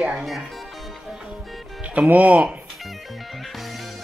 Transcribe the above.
Ketemu.